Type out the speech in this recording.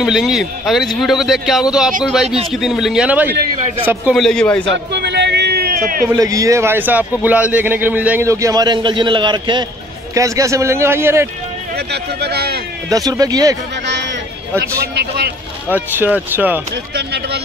मिलेंगी। अगर इस वीडियो को देख के आओगे तो आपको भी भाई 20 की 3 मिलेंगी, है ना भाई? सबको मिलेगी भाई साहब, सबको मिलेगी। ये भाई साहब आपको गुलाल देखने के लिए मिल जाएंगे जो कि हमारे अंकल जी ने लगा रखे हैं। कैसे कैसे मिलेंगे भाई ये रेट? ये 10 रुपए का है। 10 रुपए की एक? अच्छा अच्छा अच्छा।